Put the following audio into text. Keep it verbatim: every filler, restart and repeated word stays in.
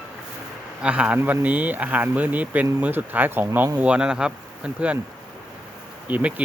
อาหารวันนี้อาหารมื้อนี้เป็นมื้อสุดท้ายของน้องวัวนะครับ เพื่อนๆ อีกไม่กี่